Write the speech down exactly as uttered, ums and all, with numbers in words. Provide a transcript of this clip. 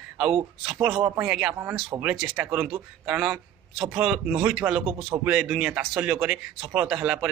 ଆଉ ସଫଳ ହେବା ପାଇଁ ଆଜ୍ଞା ଆପଣମାନେ ସବୁବେଳେ ଚେଷ୍ଟା କରନ୍ତୁ, କାରଣ ସଫଳ ନ ହୋଇଥିବା ଲୋକକୁ ସବୁବେଳେ ଦୁନିଆ ତାତ୍ସଲ୍ୟ କରେ। ସଫଳତା ହେଲା ପରେ।